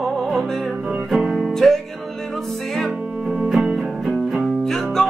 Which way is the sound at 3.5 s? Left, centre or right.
Centre.